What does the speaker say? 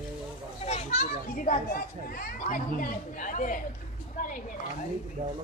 ఇది కాదు.